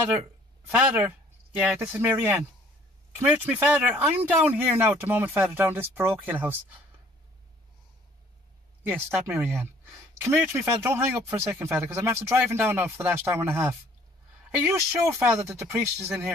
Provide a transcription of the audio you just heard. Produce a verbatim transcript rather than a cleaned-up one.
Father, Father, yeah, this is Marianne. Come here to me, Father. I'm down here now at the moment, Father, down this parochial house. Yes, that Marianne. Come here to me, Father. Don't hang up for a second, Father, because I'm after driving down now for the last hour and a half. Are you sure, Father, that the priest is in here?